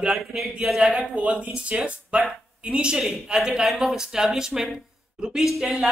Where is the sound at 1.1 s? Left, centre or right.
Right.